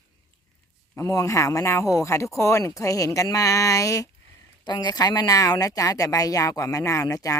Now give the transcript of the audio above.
มะม่วงหาวมะนาวโหค่ะ ทุกคนเคยเห็นกันไหม ต้นคล้ายๆมะนาวนะจ๊ะแต่ใบยาวกว่ามะนาวนะจ๊ะ